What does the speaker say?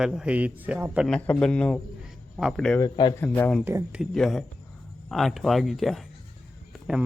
એ જ છે, આપણને ખબર ન હોય. આપણે હવે કારખાને જવાનો ટાઈમ થઈ ગયો છે, 8 વાગી ગયા. એમ.